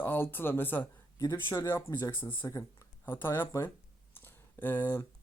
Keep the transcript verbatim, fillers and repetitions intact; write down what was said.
altı ile mesela gidip şöyle yapmayacaksınız sakın. Hata yapmayın. Ee,